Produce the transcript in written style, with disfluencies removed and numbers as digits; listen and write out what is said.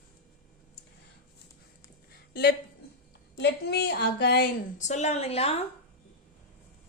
Let me again சொல்லலாம் இல்லைங்களா?